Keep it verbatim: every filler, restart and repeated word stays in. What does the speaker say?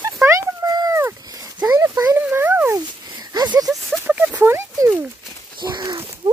Fein gemacht. Deine feine Maus. Hast du das super gefunden? Ja.